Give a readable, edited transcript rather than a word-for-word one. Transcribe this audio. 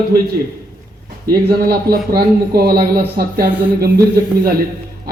व्हायचे. एक जणाला आपला प्राण मुकावा लागला, 7 ते 8 जण गंभीर जखमी झालेत.